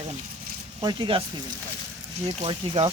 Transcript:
দেখেন কয়টি গাছ নেবেন ভাই, যে কয়টি গাছ।